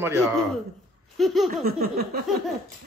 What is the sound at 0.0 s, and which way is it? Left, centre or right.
Speech, centre.